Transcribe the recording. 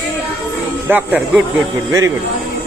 Doctor. Good good good, very good.